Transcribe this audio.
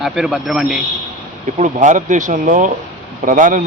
నా పేరు భద్రమండి. ఇప్పుడు భారతదేశంలో ప్రధాన